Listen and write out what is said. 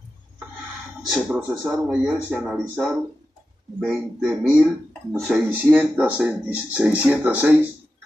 Se procesaron ayer, se analizaron 20.606.